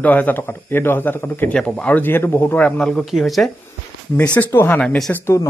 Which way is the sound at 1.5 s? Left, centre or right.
Centre.